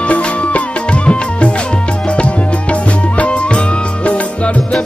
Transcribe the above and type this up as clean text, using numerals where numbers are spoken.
ओ दर्द।